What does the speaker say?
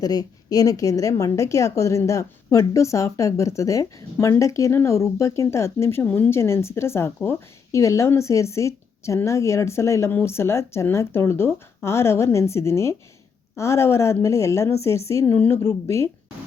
ಏನಕ್ಕೆ ಅಂದರೆ ಮಂಡಕ್ಕಿ ಹಾಕೋದ್ರಿಂದ ಪಡ್ಡು ಸಾಫ್ಟಾಗಿ ಬರ್ತದೆ. ಮಂಡಕ್ಕಿಯನ್ನು ನಾವು ರುಬ್ಬಕ್ಕಿಂತ 10 ನಿಮಿಷ ಮುಂಚೆ ನೆನೆಸಿದ್ರೆ ಸಾಕು. ಇವೆಲ್ಲವನ್ನು ಸೇರಿಸಿ ಚೆನ್ನಾಗಿ 2 ಸಲ ಇಲ್ಲ 3 ಸಲ ಚೆನ್ನಾಗಿ ತೊಳೆದು 6 ಅವರ್ ನೆನೆಸಿದ್ದೀನಿ. 6 ಅವರ್ ಆದಮೇಲೆ ಎಲ್ಲನೂ ಸೇರಿಸಿ ನುಣ್ಣಗೆ ರುಬ್ಬಿ.